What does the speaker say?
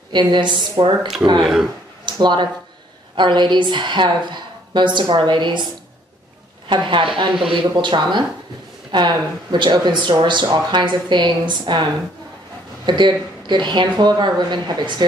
in this work. Oh, yeah. A lot of our ladies have, most of our ladies have had unbelievable trauma, which opens doors to all kinds of things. A good handful of our women have experienced